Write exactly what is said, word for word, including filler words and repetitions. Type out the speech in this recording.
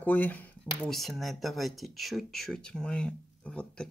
Такой бусиной. Давайте чуть-чуть мы вот